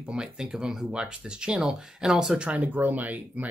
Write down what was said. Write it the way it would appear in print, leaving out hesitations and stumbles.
People might think of them who watch this channel, and also trying to grow my